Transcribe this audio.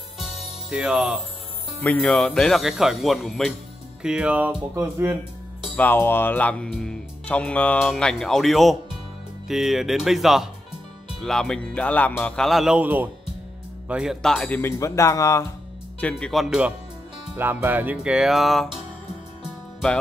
Thì mình đấy là cái khởi nguồn của mình khi có cơ duyên vào làm trong ngành audio. Thì đến bây giờ là mình đã làm khá là lâu rồi. Và hiện tại thì mình vẫn đang trên cái con đường làm về những cái về.